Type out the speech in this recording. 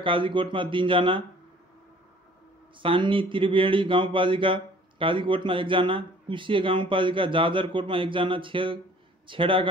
काजीकोटमा 3 जना, सान्नी त्रिवेणी गाउँपालिका काजीकोटमा 1 जना, कुसे गाउँपालिका जाजरकोटमा 1 जना, छेडा।